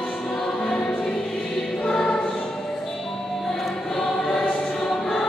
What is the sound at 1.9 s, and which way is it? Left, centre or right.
Choir, centre.